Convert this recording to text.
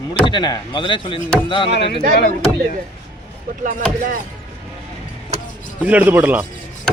முடிச்சிட்டேனே, முதல்ல சொல்லியிருந்தா. போட்டலாமா இதுல? இதில் எடுத்து போட்டுடலாம்.